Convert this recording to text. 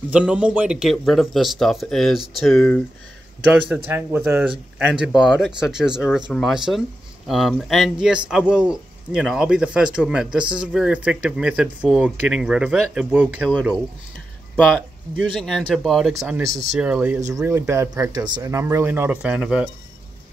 The normal way to get rid of this stuff is to dose the tank with an antibiotic such as erythromycin. And yes, I will, you know, I'll be the first to admit this is a very effective method for getting rid of it. It will kill it all. But using antibiotics unnecessarily is a really bad practice, and I'm really not a fan of it.